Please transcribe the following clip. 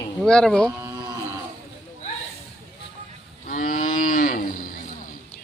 ಇವು ಯಾರವು?